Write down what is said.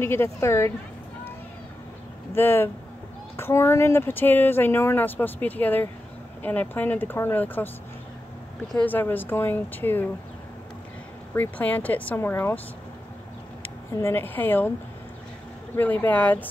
To get a third. The corn and the potatoes I know are not supposed to be together, and I planted the corn really close because I was going to replant it somewhere else, and then it hailed really bad.